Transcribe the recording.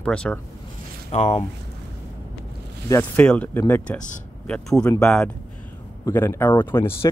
Compressor that failed the Megg test. That proven bad. We got an error 26.